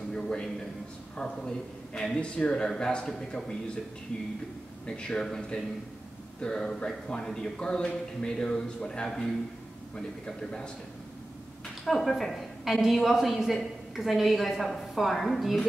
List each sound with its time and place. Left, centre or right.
0.1 s speech: centre
4.8 s speech: centre
11.8 s a woman's voice: centre